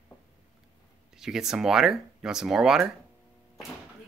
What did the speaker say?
Did you get some water? You want some more water?